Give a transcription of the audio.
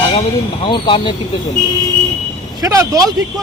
আগামী দিন ভাঙড় কার নেতৃত্বে চলবে? সেটা দল ঠিক।